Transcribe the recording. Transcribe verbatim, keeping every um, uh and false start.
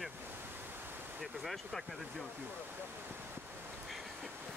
Нет, ты знаешь, что так надо делать, Юр?